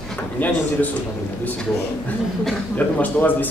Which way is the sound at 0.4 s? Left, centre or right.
Left.